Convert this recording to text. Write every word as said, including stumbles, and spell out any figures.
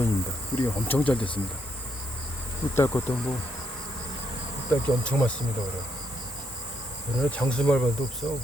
입니다. 꿀이 엄청 잘 됐습니다. 꿀 딸 것도 뭐 꿀 딸 게 엄청 많습니다. 올해. 올해는 장수말벌도 없어.